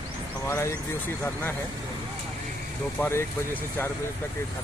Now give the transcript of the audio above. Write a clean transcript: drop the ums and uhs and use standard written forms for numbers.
हमारा एक दिवसीय धरना है। दोपहर 1 बजे से 4 बजे तक ये।